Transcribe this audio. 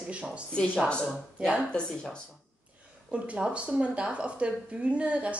Chance, die Sehe ich auch so. Ja, das sehe ich auch so. Und glaubst du, man darf auf der Bühne